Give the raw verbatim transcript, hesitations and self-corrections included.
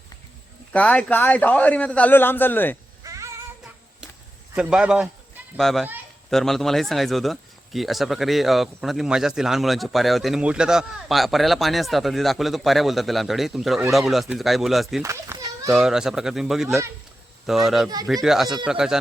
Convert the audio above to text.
काय काय जावा घरी, मी आता चाललो, लांब चाललोय. चल, bye bye bye bye. तर मला तुम्हाला हेच सांगायचं होतं की अशा प्रकारे अ, कोकणातली मजा असते लहान मुलांची पर्यावरती. आणि मोस्टली आता पा पर्याला पाणी असतं. आता ते दाखवलं तो पर्या बोलतात त्याला आमच्याकडे. तुमच्याकडे ओढा बोलत असतील, काय बोलत असतील. तर अशा प्रकारे तुम्ही बघितलं तर भेटूया अशाच प्रकारच्या.